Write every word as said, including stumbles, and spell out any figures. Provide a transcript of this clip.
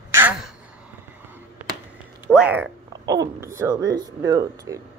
Where? Um, so this building.